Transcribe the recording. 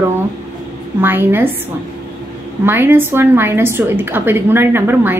வரும்? -1. -1 -2. இதுக்கு அப்போ இதுக்கு முன்னாடி நம்பர்.